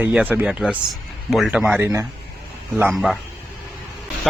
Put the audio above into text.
થઈ ગયા છે બે ટ્રસ બોલ્ટ મારીને લાંબા.